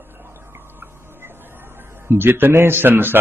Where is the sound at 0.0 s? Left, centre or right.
Right.